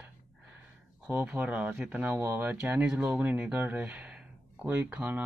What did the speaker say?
खौफ और हरास इतना हुआ हुआ है, चाइनीज़ लोग नहीं निकल रहे, कोई खाना।